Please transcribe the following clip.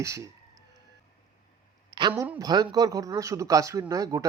দেশে। এমন ভয়ঙ্কর ঘটনা শুধু কাশ্মীর নয়, গোটা